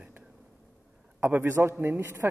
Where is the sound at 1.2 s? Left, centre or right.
Right.